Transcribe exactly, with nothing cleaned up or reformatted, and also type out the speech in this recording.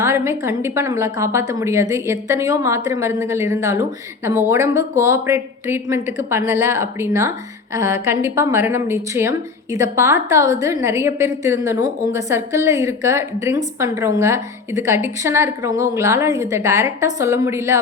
யாருமே கண்டிப்பாக நம்மளை காப்பாற்ற முடியாது. எத்தனையோ மாத்திரை மருந்துகள் இருந்தாலும் நம்ம உடம்பு கோஆப்ரேட் ட்ரீட்மெண்ட்டுக்கு பண்ணலை அப்படின்னா கண்டிப்பாக மரணம் நிச்சயம். இதை பார்த்தாவது நிறைய பேர் திருந்தணும். உங்கள் சர்க்கிளில் இருக்க ட்ரிங்க்ஸ் பண்ணுறவங்க, இதுக்கு அடிக்ஷனாக இருக்கிறவங்க, உங்களால் இதை டைரெக்டாக சொல்ல முடியல.